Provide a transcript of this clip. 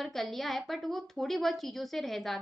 कर लिया है, बट वो थोड़ी बहुत चीज़ों से रह जाता।